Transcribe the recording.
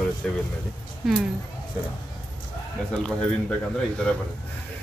ಬರುತ್ತೆ ವೇಲ್ನಲ್ಲಿ. ಸರಿ, ಇನ್ನು ಸ್ವಲ್ಪ ಹೆವಿ ಬೇಕಂದ್ರೆ ಈ ಥರ ಬರುತ್ತೆ.